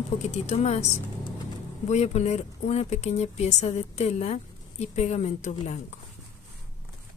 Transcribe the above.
Un poquitito más, voy a poner una pequeña pieza de tela y pegamento blanco.